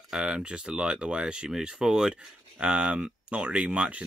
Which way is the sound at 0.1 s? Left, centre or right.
Centre.